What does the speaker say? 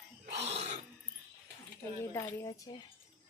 এই যে দাঁড়িয়ে আছে।